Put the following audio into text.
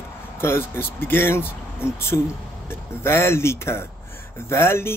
Because it begins into dhalika.